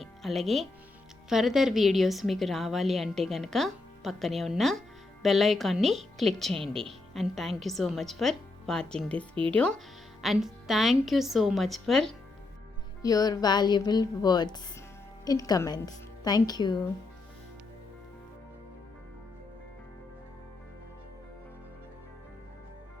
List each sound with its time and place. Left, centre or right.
0.0 s a woman's voice: centre
13.0 s speech: centre